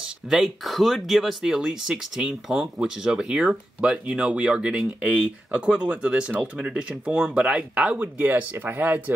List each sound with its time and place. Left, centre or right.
0.3 s speech: centre; by 9.1 s right